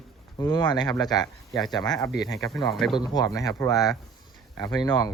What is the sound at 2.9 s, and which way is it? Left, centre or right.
Speech, centre.